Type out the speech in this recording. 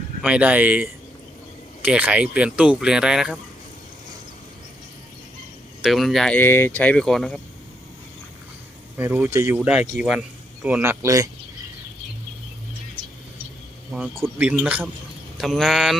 ไม่ได้ แก้ไขเปลี่ยนตู้เปลี่ยนอะไรนะครับ เติมน้ำยาเอใช้ไปก่อนนะครับ ไม่รู้จะอยู่ได้กี่วันรั่วหนักเลย มาขุดดินนะครับทำงาน